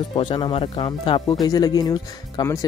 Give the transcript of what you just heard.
पहुंचाना हमारा काम था। आपको कैसे लगी न्यूज़ कमेंट।